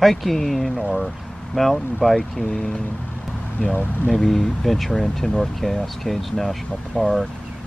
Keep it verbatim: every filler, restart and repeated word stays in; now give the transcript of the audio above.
Hiking or mountain biking, you know, maybe venture into North Cascades National Park.